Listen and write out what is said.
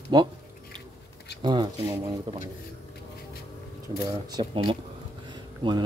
Mo. Nah, si Momo kita panggil. Sudah siap Momo. Kemana?